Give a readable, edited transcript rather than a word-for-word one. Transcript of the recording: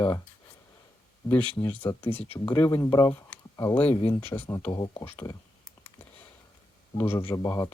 Я більш ніж за 1000 гривень брав, але він, чесно, того коштує. Дуже вже багато.